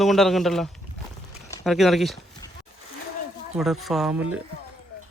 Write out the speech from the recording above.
കൊണ്ട് ഇറങ്ങണ്ടല്ലോ. നടക്കി നടക്കി. ഇവിടെ ഫാമിൽ.